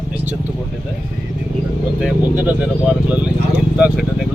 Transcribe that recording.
ಎಚ್ಚೆತ್ತುಕೊಂಡಿದೆ. ಮತ್ತು ಮುಂದಿನ ದಿನಮಾನಗಳಲ್ಲಿ ಇಂಥ ಘಟನೆಗಳು.